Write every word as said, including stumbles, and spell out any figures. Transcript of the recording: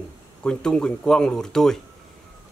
Kunh tung kunh quang lur tôi.